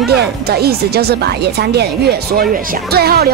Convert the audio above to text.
垫的意思就是把野餐垫越缩越小，最后留。